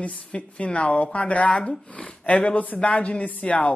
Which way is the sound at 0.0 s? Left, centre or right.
Left.